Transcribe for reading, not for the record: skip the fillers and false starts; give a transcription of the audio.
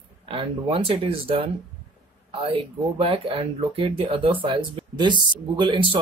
And once it is done, I go back and locate the other files. This Google